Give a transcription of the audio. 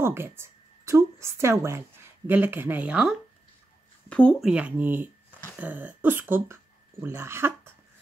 Forget to stir well. قال لك هنايا pour يعني اسكب ولا حط.